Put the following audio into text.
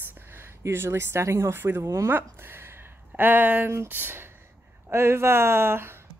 Usually starting off with a warm-up. And over